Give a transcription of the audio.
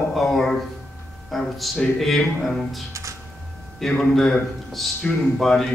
Our, I would say, aim and even the student body.